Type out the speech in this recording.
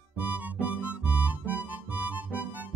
(no speech)